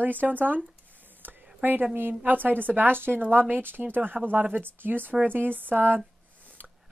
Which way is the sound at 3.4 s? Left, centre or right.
Right.